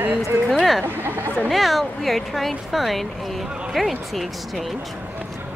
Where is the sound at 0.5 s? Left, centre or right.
Centre.